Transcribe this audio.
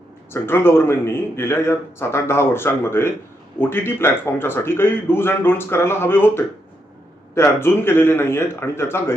Central गव्हर्नमेंटनी गेल्या या 7, 8, 10 वर्षांमध्ये OTT प्लॅटफॉर्मच्यासाठी काही dos and don'ts करायला हवे होते, ते अजून केलेले नाही आहेत आणि त्याचा.